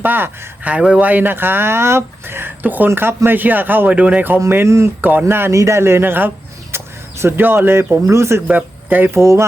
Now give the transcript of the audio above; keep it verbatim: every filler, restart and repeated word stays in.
ป้าหายไวๆนะครับ ทุกคนครับไม่เชื่อเข้าไปดูในคอมเมนต์ก่อนหน้านี้ได้เลยนะครับ สุดยอดเลยผมรู้สึกแบบใจฟูมาก